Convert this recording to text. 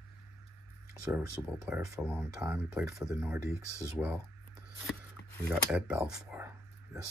Serviceable player for a long time. He played for the Nordiques as well. We got Ed Belfour. Yes,